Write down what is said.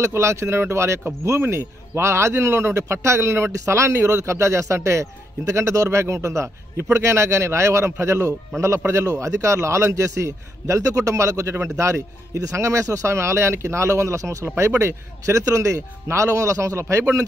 కులానికి చెందినటువంటి వారి యొక్క భూమిని, వారి ఆధీనంలో ఉన్నటువంటి పట్టా కలిగినటువంటి స్థలాన్ని ఈరోజు కబ్జా చేస్తా అంటే ఇంతకంటే దౌర్భాగ్యం ఉంటుందా? ఇప్పటికైనా కానీ రాయవరం ప్రజలు, మండల ప్రజలు, అధికారులు ఆలోచన చేసి దళిత కుటుంబాలకు వచ్చేటువంటి దారి ఇది. సంగమేశ్వర స్వామి ఆలయానికి 400 సంవత్సరాల పైబడి చరిత్ర ఉంది. 400 సంవత్సరాల పైబడి నుంచి.